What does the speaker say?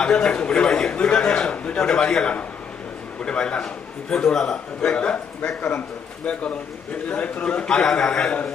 ଗୋଟେ ବାଜିଗଲା, ଗୋଟେ ବାଜିଗଲା ନ, ଗୋଟେ ବାଜିଲା ନ। ଫେର୍ ଦୌଡ଼ାଲା। ବ୍ୟାକ୍ କରନ୍ତୁ। ବ୍ୟାକ୍ କରନ୍ତୁ, ବ୍ୟାକ୍ କରନ୍ତୁ। ଆରେ, ଆରେ, ଆରେ।